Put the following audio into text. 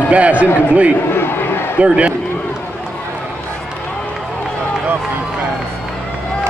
Pass incomplete. Third down. Up defense.